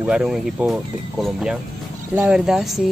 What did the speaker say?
Jugar en un equipo colombiano? La verdad sí.